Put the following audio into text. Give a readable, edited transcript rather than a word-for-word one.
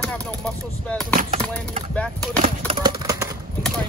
Have no muscle spasm, slam your back foot against the ground and try.